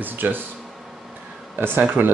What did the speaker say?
It's just a